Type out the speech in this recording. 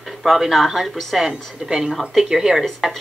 Probably not 100% depending on how thick your hair is.